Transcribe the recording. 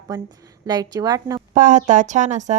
आपण लाईटची वाट न पाहता छान असा.